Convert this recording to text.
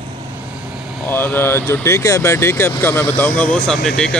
और जो day cab है, डे कैब का मैं बताऊंगा, वो सामने डे कैब।